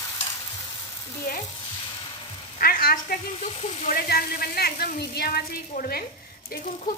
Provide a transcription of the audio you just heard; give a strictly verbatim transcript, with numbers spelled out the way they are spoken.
দিয়ে। আর আঁচটা কিন্তু খুব জোরে জাল দেবেন না, একদম মিডিয়াম আঁচেই করবেন। দেখুন খুব।